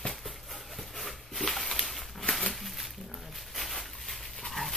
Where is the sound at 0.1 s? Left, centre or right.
Centre.